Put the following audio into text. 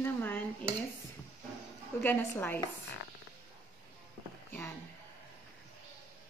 Naman is, we're gonna slice. Yan.